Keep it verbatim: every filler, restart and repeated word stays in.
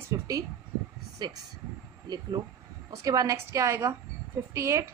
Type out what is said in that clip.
Fifty six लिख लो। उसके बाद नेक्स्ट क्या आएगा, फिफ्टी एट।